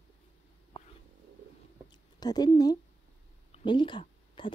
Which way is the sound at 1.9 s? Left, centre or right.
Centre.